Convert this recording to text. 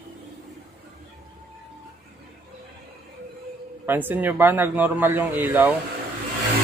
Pansin nyo ba nagnormal yung ilaw?